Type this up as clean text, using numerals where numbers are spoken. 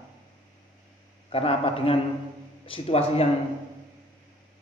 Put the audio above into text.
Karena apa? Dengan situasi yang